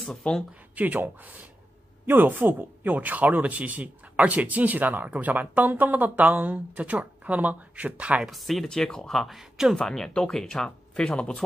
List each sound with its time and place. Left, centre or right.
0.2 s speech: centre
0.7 s speech: right
8.2 s speech: centre
8.6 s speech: centre
9.4 s speech: centre
9.8 s speech: centre